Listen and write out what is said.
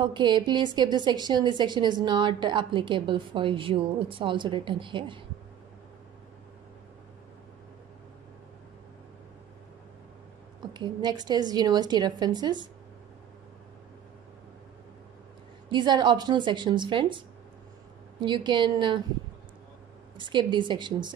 Okay, please skip this section. This section is not applicable for you. It's also written here. Okay, next is university references. These are optional sections, friends. You can skip these sections.